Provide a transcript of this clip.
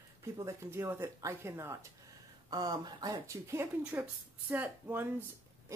People that can deal with it, I cannot. I have two camping trips set. One's